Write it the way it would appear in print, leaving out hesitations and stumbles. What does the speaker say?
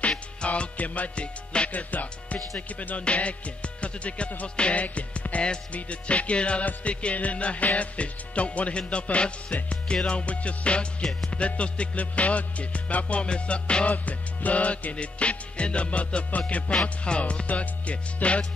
Hogging my dick like a dog. Bitches, they keepin' on nagging, 'cause the dick got the whole gagging. Ask me to take it out, I stick it in a half inch. Don't wanna hear no fussing. Get on with your sucking. Let those thick lips hug it. Mouth warm as a oven. Plugging it deep in the motherfucking punk hole. Stuck it, stuck.